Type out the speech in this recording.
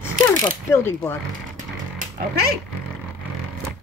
Son of a building block. Okay.